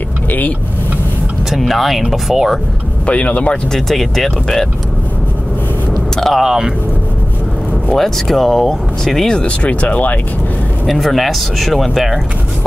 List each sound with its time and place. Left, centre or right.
1.5 s speech: centre
3.1 s speech: left
3.7 s speech: centre
6.1 s speech: centre
6.4 s speech: centre
7.9 s speech: centre
9.4 s speech: left
10.9 s speech: centre